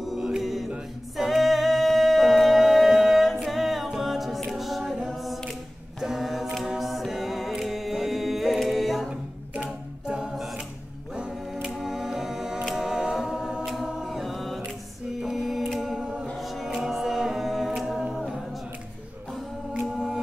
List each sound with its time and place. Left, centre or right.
0.0 s mantra: centre
1.1 s a capella: centre
9.6 s a capella: centre
11.6 s music: centre
12.7 s a capella: centre
13.7 s mantra: centre
15.2 s music: centre
16.0 s a capella: centre
16.3 s a capella: centre
19.9 s music: centre